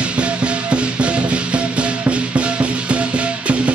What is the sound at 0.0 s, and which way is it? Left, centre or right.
Music, right.